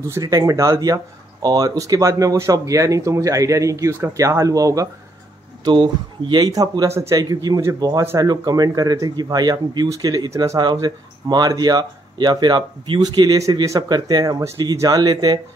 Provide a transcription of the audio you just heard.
दूसरे टैंक में डाल दिया और उसके बाद मैं वो शॉप गया नहीं, तो मुझे आइडिया नहीं कि उसका क्या हाल हुआ होगा। तो यही था पूरा सच्चाई, क्योंकि मुझे बहुत सारे लोग कमेंट कर रहे थे कि भाई आपने व्यूज़ के लिए इतना सारा उसे मार दिया, या फिर आप व्यूज़ के लिए सिर्फ ये सब करते हैं, मछली की जान लेते हैं।